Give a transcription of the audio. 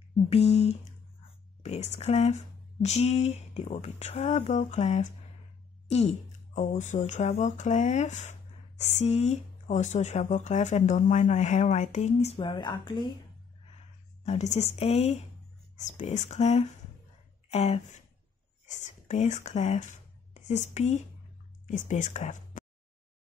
B, bass clef, G, it will be treble clef, E, also treble clef, C, also treble clef, and don't mind my handwriting, it's very ugly. Now this is A, bass clef, F, bass clef, this is B, is bass clef.